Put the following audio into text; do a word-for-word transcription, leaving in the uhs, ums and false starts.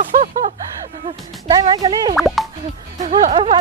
ได้ไหมเกลลี่ มา